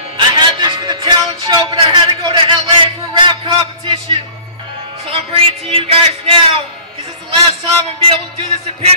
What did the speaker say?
I had this for the talent show, but I had to go to LA for a rap competition. So I'm bringing it to you guys now, because it's the last time I'm gonna be able to do this at